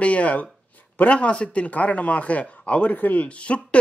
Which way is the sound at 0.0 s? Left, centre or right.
Left.